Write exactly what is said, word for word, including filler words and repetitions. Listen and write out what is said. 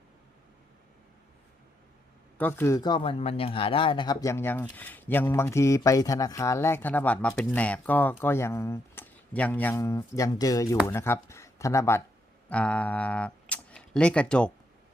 ก็คือก็มันมันยังหาได้นะครับยังยังยังบางทีไปธนาคารแลกธนบัตรมาเป็นแหนบก็ก็ยัง ยังยังยังเจออยู่นะครับ ธนบัตร เลขกระจก